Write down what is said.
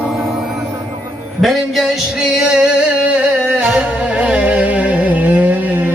Benim gençliğim.